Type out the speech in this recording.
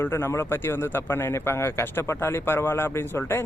சொல்லிட்டு நம்மளை பற்றி வந்து தப்பாக நினைப்பாங்க, கஷ்டப்பட்டாலே பரவாயில்ல அப்படின்னு சொல்லிட்டு.